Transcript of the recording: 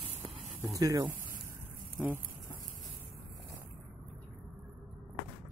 Потерял. О.